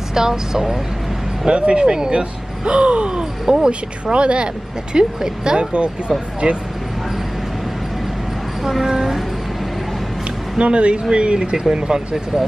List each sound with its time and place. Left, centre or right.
0.1 s speech: centre
1.4 s speech: right
5.7 s speech: right
8.8 s speech: centre
10.6 s speech: right